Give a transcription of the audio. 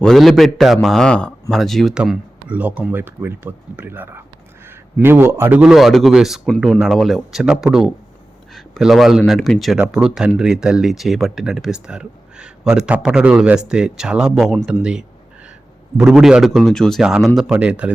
వదిలిపెట్టామా మన జీవితం లోకం వైపుకి వెళ్ళిపోతుంది ప్రియులారా. నీవు అడుగులో అడుగు వేసుకుంటూ నడవలేవు. చిన్నప్పుడు పిల్లవాళ్ళని నడిపించేటప్పుడు తండ్రి తల్లి చేపట్టి నడిపిస్తారు. వారు తప్పటడుగులు వేస్తే చాలా బాగుంటుంది. బుడిబుడి అడుగులను చూసి ఆనందపడే.